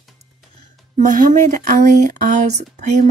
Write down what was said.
Muhammad Ali از.